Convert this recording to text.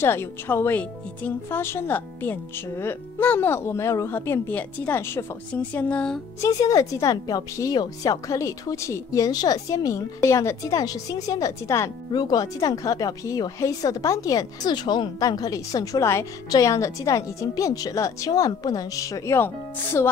者有臭味，已经发生了变质。那么我们要如何辨别鸡蛋是否新鲜呢？新鲜的鸡蛋表皮有小颗粒凸起，颜色鲜明，这样的鸡蛋是新鲜的鸡蛋。如果鸡蛋壳表皮有黑色的斑点，是从蛋壳里渗出来，这样的鸡蛋已经变质了，千万不能食用。此外，